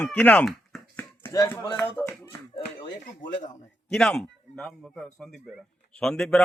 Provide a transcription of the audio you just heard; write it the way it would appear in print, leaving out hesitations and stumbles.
কি নাম? একটু বলে দাও তো, ওই একটু বলে দাও না। কি নাম? নাম সন্দীপ বেরা। সন্দীপ বেরা।